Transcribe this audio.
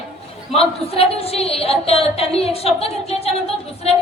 मग दुसऱ्या दिवशी त्यांनी एक शब्द घेतल्याच्या नंतर दुसऱ्या.